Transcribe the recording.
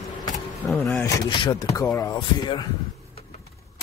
I'm gonna actually shut the car off here.